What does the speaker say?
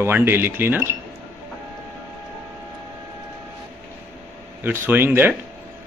One daily cleaner. It's showing that.